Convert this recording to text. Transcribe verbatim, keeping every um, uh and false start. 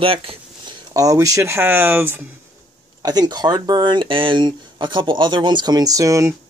Deck. Uh, we should have, I think, Cardburn and a couple other ones coming soon.